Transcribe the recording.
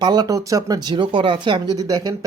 পাল্লাটা হচ্ছে আপনার জিরো করা আছে। আমি যদি দেখেন।